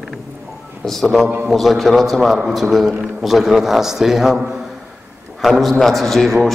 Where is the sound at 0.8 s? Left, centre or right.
Centre.